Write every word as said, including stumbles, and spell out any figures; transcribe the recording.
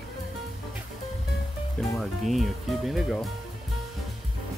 Tem um laguinho aqui, bem legal.